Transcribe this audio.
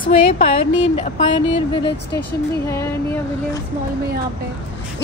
Way Pioneer Village station भी है and ये विलियम्स मॉल में यहाँ पे।